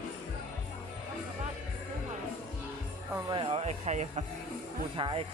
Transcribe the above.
เอาไปเอาไอ้ไข่ บูชาไอ้